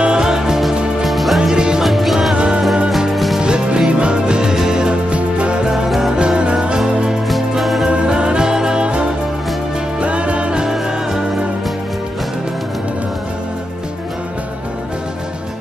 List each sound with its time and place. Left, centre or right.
0.0 s music: centre
1.0 s music: centre
1.4 s music: centre
1.8 s music: centre
2.3 s music: right
5.1 s music: right
5.6 s music: centre
7.2 s music: centre
7.9 s music: right